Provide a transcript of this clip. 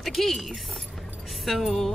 The keys. So.